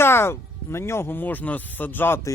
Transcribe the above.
На нього можна саджати.